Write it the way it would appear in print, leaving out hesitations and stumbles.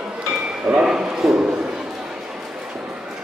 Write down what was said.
Round 2.